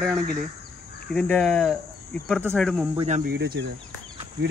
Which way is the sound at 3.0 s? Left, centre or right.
Centre.